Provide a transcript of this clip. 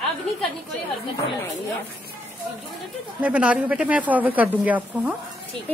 अब नहीं करनी कोई हरकत। मैं बना रही हूँ बेटे, मैं फॉरवर्ड कर दूंगी आपको। हाँ। ठीक।